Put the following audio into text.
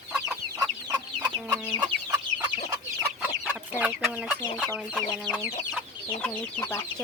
আপনারা কেমন আছেন কমেন্টে জানাবেন। এখানে একটি বাচ্চা।